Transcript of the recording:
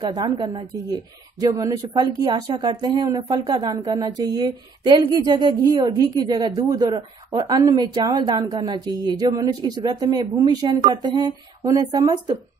का दान करना चाहिए। जो मनुष्य फल की आशा करते हैं उन्हें फल का दान करना चाहिए। तेल की जगह घी और घी की जगह दूध और अन्न में चावल दान करना चाहिए। जो मनुष्य इस व्रत में भूमि शयन करते हैं उन्हें समस्त